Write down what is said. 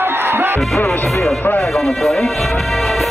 There appears to be a flag on the play.